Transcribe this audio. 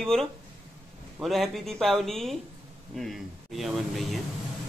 बोलो बोलो हैप्पी दीपावली। यहाँ बन रही है।